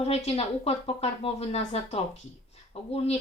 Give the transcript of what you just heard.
Uważajcie na układ pokarmowy, na zatoki. Ogólnie.